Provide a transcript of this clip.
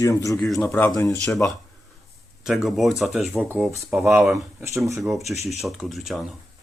Drugi już naprawdę nie trzeba. Tego bolca też wokół obspawałem. Jeszcze muszę go obczyścić szczotką drucianą.